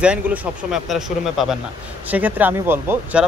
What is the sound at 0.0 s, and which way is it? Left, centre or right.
Speech, centre.